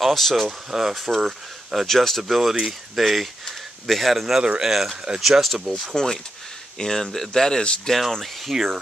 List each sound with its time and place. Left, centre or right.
0.0 s speech: centre
0.5 s speech: centre
0.9 s speech: centre
1.9 s speech: centre
4.4 s speech: centre
4.6 s speech: centre
6.0 s speech: centre
8.5 s speech: centre